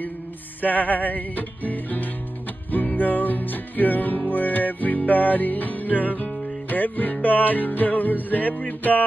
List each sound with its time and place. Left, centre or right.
0.6 s music: left